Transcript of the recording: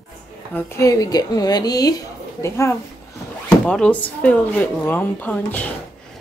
Okay, we getting ready. They have bottles filled with rum punch.